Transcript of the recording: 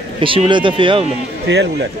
كاين شي ولاده فيها ولا؟ فيها الولاد.